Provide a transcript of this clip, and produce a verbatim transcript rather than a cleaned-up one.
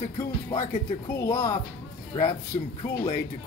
To Kuhn's Market to cool off, grab some Kool-Aid to